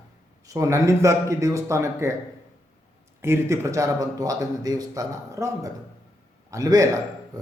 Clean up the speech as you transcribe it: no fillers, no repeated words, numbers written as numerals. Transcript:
So ನನ್ನಿಂದಾಕಿ ದೇವಸ್ಥಾನಕ್ಕೆ ಈ ರೀತಿ ಪ್ರಚಾರ ಬಂತು, ಆದ್ದರಿಂದ ದೇವಸ್ಥಾನ ರಾಂಗ್, ಅದು ಅಲ್ವೇ ಅಲ್ಲ.